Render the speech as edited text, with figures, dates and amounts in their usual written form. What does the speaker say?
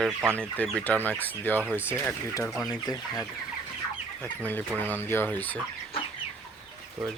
পানিতে ভিটাম্যাক্স দেওয়া হয়েছে, 1 লিটার পানিতে 1 মিলি পরিমাণ দেওয়া হয়েছে। তো।